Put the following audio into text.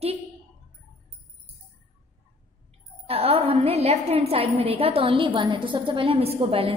ठीक, और हमने left hand side में देखा तो ओनली वन है, तो सबसे पहले हम इसको बैलेंस।